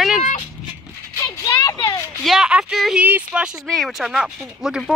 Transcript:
Together. Yeah, after he splashes me, which I'm not looking forward.